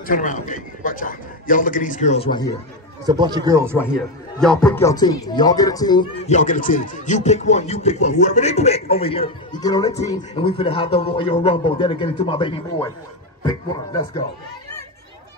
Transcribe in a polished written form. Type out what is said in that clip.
Turn around, okay? Watch out. Y'all look at these girls right here. It's a bunch of girls right here. Y'all pick your team. Y'all get a team. Y'all get a team. You pick one. You pick one. Whoever they pick over here, you get on their team, and we finna have the Royal Rumble dedicated to my baby boy. Pick one. Let's go.